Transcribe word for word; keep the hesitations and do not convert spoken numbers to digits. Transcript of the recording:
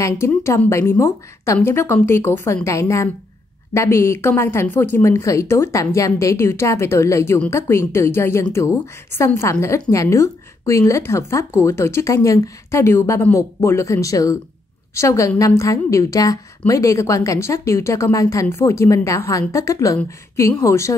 nghìn chín trăm bảy mươi mốt, Tổng giám đốc công ty cổ phần Đại Nam, đã bị Công an Thành phố Hồ Chí Minh khởi tố tạm giam để điều tra về tội lợi dụng các quyền tự do dân chủ, xâm phạm lợi ích nhà nước, quyền lợi ích hợp pháp của tổ chức cá nhân theo điều ba ba mốt Bộ luật hình sự. Sau gần năm tháng điều tra, mới đây cơ quan cảnh sát điều tra Công an Thành phố Hồ Chí Minh đã hoàn tất kết luận, chuyển hồ sơ.